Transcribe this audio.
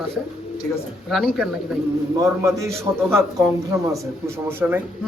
আছে। ঠিক আছে। রানিং পেয়ার নাকি ভাই? নরমাদি শতভাগ কনফার্ম আছে, কোনো সমস্যা নাই।